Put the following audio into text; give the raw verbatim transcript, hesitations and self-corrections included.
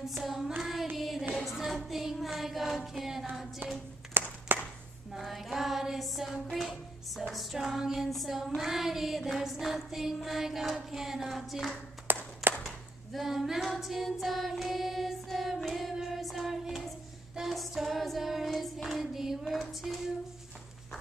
So mighty, there's nothing my God cannot do. My God is so great, so strong and so mighty, there's nothing my God cannot do. The mountains are his, the rivers are his, the stars are his handiwork too.